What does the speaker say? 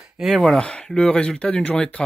Et voilà, le résultat d'une journée de travail.